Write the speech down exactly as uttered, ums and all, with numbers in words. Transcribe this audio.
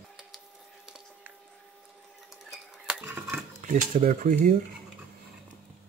Place the battery here.